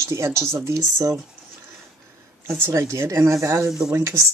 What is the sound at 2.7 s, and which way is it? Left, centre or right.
Speech, right.